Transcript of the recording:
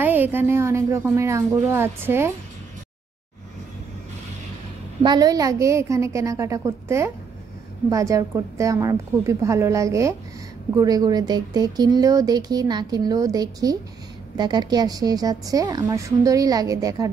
এখানে অনেক রকমের আঙ্গুরও আছে। ভালোই লাগে এখানে কেনাকাটা করতে, বাজার করতে আমার খুবই ভালো লাগে। ঘুরে ঘুরে দেখতে, কিনলেও দেখি, না কিনলেও দেখি, দেখার কি আর শেষ আছে? আমার সুন্দরই লাগে দেখার।